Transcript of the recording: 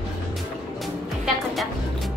खट्टा खट्टा।